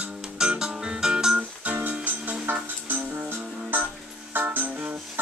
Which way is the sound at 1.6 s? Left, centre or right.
Right.